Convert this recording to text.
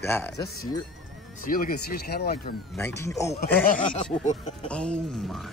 That. Is that Sears? See, look at the Sears catalog from 1908. Oh my.